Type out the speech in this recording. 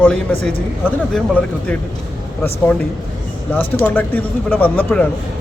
Call ചെയ്യും, message ചെയ്യും. അതിന് അദ്ദേഹം വളരെ കൃത്യമായിട്ട് റെസ്പോണ്ട് ചെയ്യും. ലാസ്റ്റ് കോൺടാക്ട് ചെയ്തത് ഇവിടെ വന്നപ്പോഴാണ്.